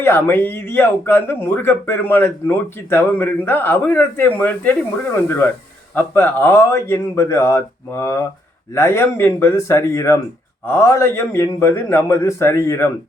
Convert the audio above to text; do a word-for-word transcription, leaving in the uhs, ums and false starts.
அமைதியாக உட்கார்ந்து முருகப்பெருமானை நோக்கி தவம் இருந்தால் அவரிடத்தை தேடி முருகன் வந்துடுவார். அப்போ ஆ என்பது ஆத்மா, லயம் என்பது சரீரம், ஆலயம் என்பது நமது சரீரம்.